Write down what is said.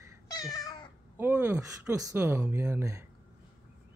어휴, 싫었어. 미안해.